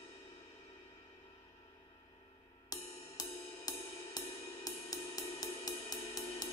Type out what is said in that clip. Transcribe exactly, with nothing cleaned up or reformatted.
(no speech)